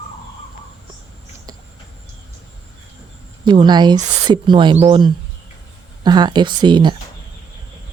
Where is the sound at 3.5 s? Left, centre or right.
Centre.